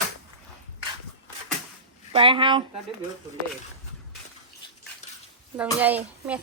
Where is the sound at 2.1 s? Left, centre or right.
Centre.